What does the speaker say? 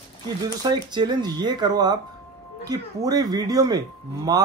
कि जीजोसा एक चैलेंज ये करो आप कि पूरे वीडियो में।